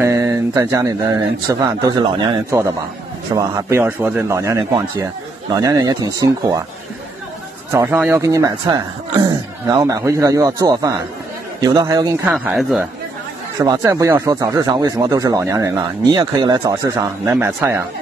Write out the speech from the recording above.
在家里的人吃饭都是老年人做的吧，是吧？还不要说这老年人逛街，老年人也挺辛苦啊。早上要给你买菜，然后买回去了又要做饭，有的还要给你看孩子，是吧？再不要说早市上为什么都是老年人了，你也可以来早市上来买菜呀。